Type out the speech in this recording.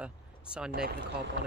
Sign Nave and Carbonic.